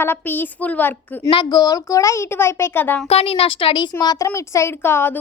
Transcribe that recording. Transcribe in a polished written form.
చాలా peaceful work. నా goal కూడా ఇటువైపే కదా, కానీ నా స్టడీస్ మాత్రం ఇటు సైడ్ కాదు.